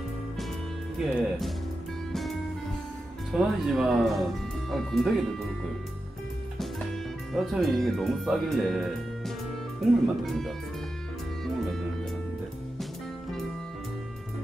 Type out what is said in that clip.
이게 1,000원이지만 건더기도 들을 거예요. 나 처음에 이게 너무 싸길래 국물 만드는 줄 알았어요. 국물 만드는 줄 알았는데.